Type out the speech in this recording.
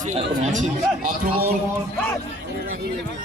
এখনো আছে আক্রমণ।